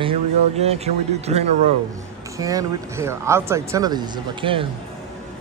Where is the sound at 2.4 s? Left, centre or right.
Centre.